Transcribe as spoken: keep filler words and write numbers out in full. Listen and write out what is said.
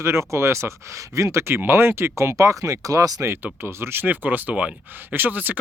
Чотирьох колесах. Він такий маленький, компактний, класний, тобто зручний в користуванні. Якщо це цікаво,